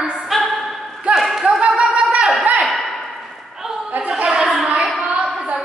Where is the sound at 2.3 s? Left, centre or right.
Right.